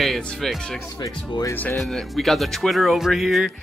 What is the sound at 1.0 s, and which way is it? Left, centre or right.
Speech, left.